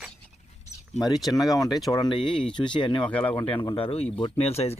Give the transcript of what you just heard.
మరీ చిన్నగా ఉంటాయి చూడండి. ఇవి చూసి అన్నీ ఒకేలాగా ఉంటాయి అనుకుంటారు. ఈ బొట్నేల్ సైజు.